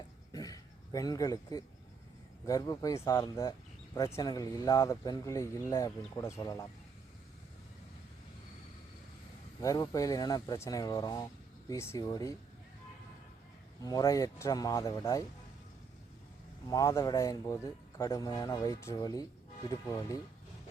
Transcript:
பெண்களுக்கு கர்ப்பப்பை சார்ந்த பிரச்சனைகள் இல்லாத பெண்களே இல்லை அப்படின்னு கூட சொல்லலாம். கர்ப்பப்பையில் என்னென்ன பிரச்சனைகள் வரும்? பிசிஓடி, முறையற்ற மாதவிடாய், மாதவிடாயின் போது கடுமையான வயிற்று வலி, இடுப்பு வலி.